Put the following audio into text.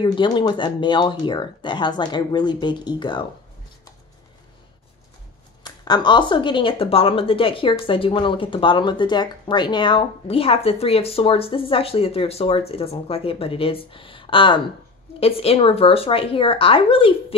You're dealing with a male here that has like a really big ego. I'm also getting at the bottom of the deck here because I do want to look at the bottom of the deck right now. We have the Three of Swords. This is actually the Three of Swords. It doesn't look like it, but it is. It's in reverse right here. I really